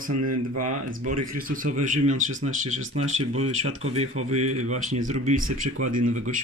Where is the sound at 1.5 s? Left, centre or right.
Right.